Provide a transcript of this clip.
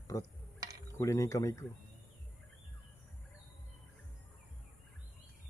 Prot. Kulin na yung kamay ko.